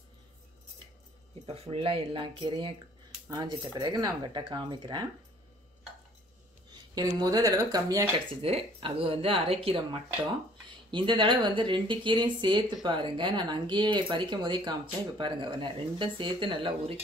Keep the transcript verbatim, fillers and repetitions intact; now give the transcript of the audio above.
இப்போ ஃபுல்லாக எல்லா கீரையும் ஆஞ்சிட்ட பிறகு நான் உங்கள்கிட்ட காமிக்கிறேன். எனக்கு முதல் தடவை கம்மியாக கிடச்சிது, அது வந்து அரைக்கீரை மட்டும். இந்த தடவை வந்து ரெண்டு கீரையும் சேர்த்து பாருங்கள். நான் அங்கேயே பறிக்கும் போதே காமிச்சேன். இப்போ பாருங்கள், ரெண்டும் சேர்த்து நல்லா ஒரு